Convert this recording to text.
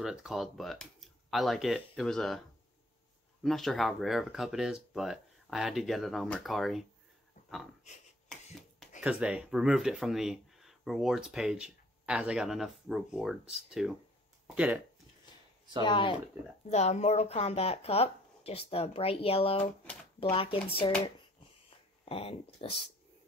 What it's called, but I like it. It was a, I'm not sure how rare of a cup it is, but I had to get it on Mercari because they removed it from the rewards page as I got enough rewards to get it. So I was able to do that. The Mortal Kombat cup, just the bright yellow, black insert, and this.